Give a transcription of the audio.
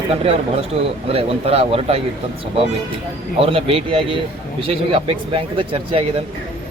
ಕಂಡ್ರೆ ಅವರು ಬಹಳಷ್ಟು ಅಂದರೆ ಒಂಥರ ಒರಟಾಗಿರ್ತಂಥ ಸ್ವಭಾವ ವ್ಯಕ್ತಿ. ಅವ್ರನ್ನ ಭೇಟಿಯಾಗಿ ವಿಶೇಷವಾಗಿ ಅಪೆಕ್ಸ್ ಬ್ಯಾಂಕ್ದ ಚರ್ಚೆ ಆಗಿದೆ.